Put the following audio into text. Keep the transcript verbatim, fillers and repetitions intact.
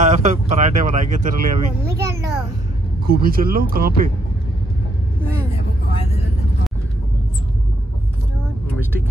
पराठे बनाएंगे तेरे लिए अभी। घूमी चलो। घूमी चल लो कहाँ पे? मिष्टी।